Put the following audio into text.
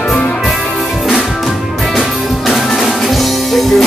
Hey girl.